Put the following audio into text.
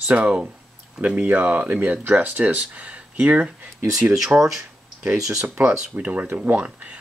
So let me address this. Here you see the charge. Okay, it's just a plus. We don't write the 1.